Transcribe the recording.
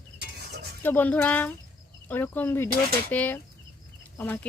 তো বন্ধুরা, ওরকম ভিডিও পেতে আমাকে।